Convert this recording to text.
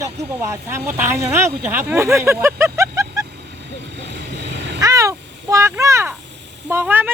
เจ้าคือบอกว่าสร้างมาตายนะกูจะหาผัวใหม่วะ อ้าวบอกเนาะบอกว่า